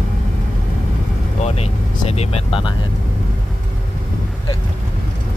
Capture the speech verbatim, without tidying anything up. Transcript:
Oh nih, sedimen tanahnya.